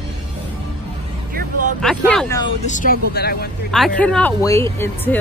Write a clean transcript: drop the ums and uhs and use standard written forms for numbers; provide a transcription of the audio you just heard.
Your vlog does not know the struggle that I went through. I cannot wait until.